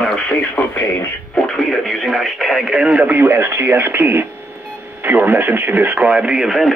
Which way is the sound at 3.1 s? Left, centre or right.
Right.